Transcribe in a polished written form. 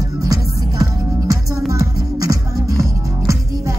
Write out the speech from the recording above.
I messicani in mezzo al mare, i bambini, i piedi.